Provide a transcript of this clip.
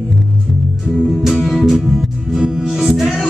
She said.